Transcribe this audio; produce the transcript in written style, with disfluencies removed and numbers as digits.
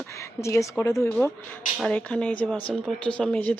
জিজ্ঞেস করে ধুইব। আর এখানে এই যে বাসনপত্র সব মেজে।